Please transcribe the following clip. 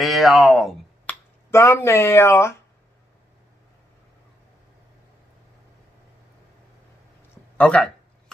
Thumbnail. Okay.